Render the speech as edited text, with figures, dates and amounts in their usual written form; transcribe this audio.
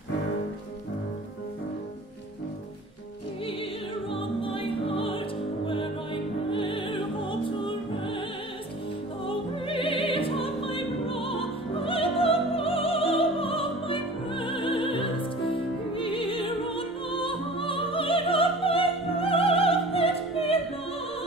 Here on thy heart, where I ne'er hope to rest, the weight of my brow and the warmth of my breast. Here on the heart of my love, let me lie.